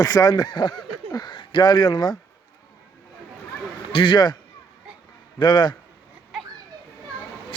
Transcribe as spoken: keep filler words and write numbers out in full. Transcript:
Sen de gel yanıma. Cüce. Deve.